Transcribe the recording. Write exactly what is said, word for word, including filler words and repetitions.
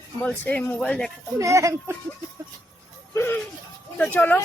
বলছে মোবাইল দেখাতাম। তো চলো।